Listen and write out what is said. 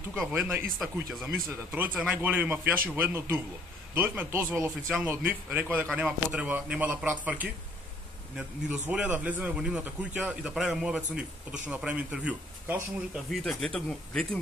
Тука во една иста куќа, замислете, тројца најголеми мафијаши во едно дувло. Добивме дозвола официјално од нив, рекоа дека нема потреба, нема да прават фрки. Ни дозволија да влеземе во нивната куќа и да правиме муабет со нив, поточно да правиме интервју. Како што можете да видите, гледате го, гледате им.